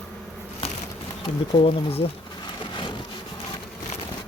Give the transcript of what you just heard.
Şimdi kovanımızı